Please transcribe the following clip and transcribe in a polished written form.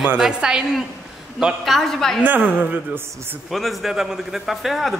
Amanda. Vai sair no carro de baiano. Não, meu Deus. Se for nas ideias da Amanda que tá ferrado.